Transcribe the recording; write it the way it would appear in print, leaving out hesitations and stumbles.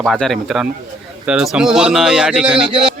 बाजार आहे मित्रांनो. तर संपूर्ण या ठिकाणी.